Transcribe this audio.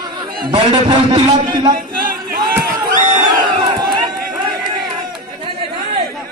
Beautiful Tilak.